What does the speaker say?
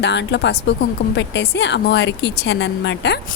దాంట్లో పసుపు కుంకుమ పెట్టేసి అమ్మవారికి ఇచ్చాను అనమాట.